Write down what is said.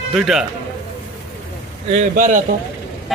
ଦୁଇଟା। ଏ, ବାହାର ତ।